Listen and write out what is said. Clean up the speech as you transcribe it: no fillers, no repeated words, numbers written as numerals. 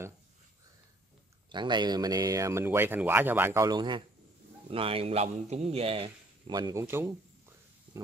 Sẵn đây mình quay thành quả cho bạn coi luôn ha. Nay ông Long trúng ghê, mình cũng trúng.